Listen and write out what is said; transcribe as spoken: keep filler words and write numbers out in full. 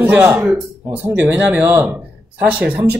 성주야. 어, 성주 왜냐면 사실 삼십.